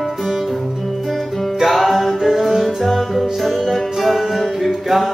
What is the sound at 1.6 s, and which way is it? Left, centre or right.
Music, centre.